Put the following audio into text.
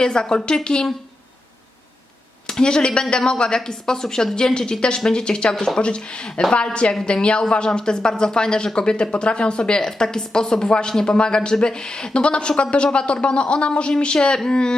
Za kolczyki. Jeżeli będę mogła w jakiś sposób się odwdzięczyć i też będziecie chciały coś pożyć, walcie jak w dym. Ja uważam, że to jest bardzo fajne, że kobiety potrafią sobie w taki sposób właśnie pomagać, żeby, no bo na przykład beżowa torba, no ona może mi się